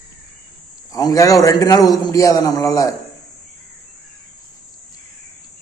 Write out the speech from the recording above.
அவங்களுக்காக ஒரு 2 நாள் ஒதுக்க முடியாத நம்மளால்?